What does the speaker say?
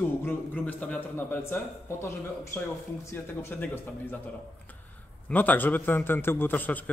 Gruby stabilizator na belce, po to, żeby przejął funkcję tego przedniego stabilizatora. No tak, żeby ten tył był troszeczkę.